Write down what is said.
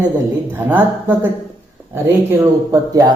ಧನಾತ್ಮಕ ರೇಖೆಗಳು ಉತ್ಪತ್ತಿ.